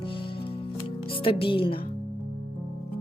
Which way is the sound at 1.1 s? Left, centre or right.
Centre.